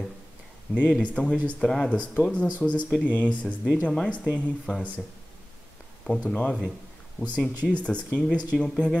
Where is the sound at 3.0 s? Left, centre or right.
Left.